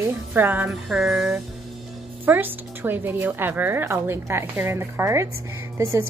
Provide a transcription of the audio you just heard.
From her first toy video ever. I'll link that here in the cards. This is